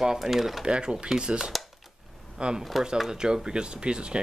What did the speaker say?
Off any of the actual pieces. Of course, that was a joke because the pieces can't.